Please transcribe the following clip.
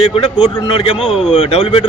చేయకుండా కోట్లు ఉన్నోడికేమో double bedroom.